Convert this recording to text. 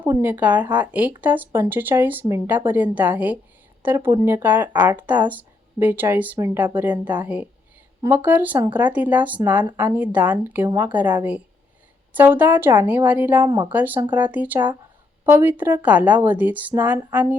पुण्यकाळ हा 1 तास 45 मिनिटापर्यंत आहे, तर पुण्यकाळ 8 तास 42 मिनिटापर्यंत आहे. मकर संक्रांतीला स्नान आणि दान केव्हा करावे? 14 जानेवारीला मकर संक्रांतीच्या पवित्र कालावधीत स्नान आणि